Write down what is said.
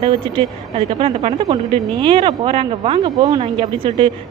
வச்சுட்டு அதுக்கப்புறம் அந்த பணத்தை கொண்டுக்கிட்டு நேராக போகிறாங்க. வாங்க போகணும் இங்கே அப்படின்னு சொல்லிட்டு.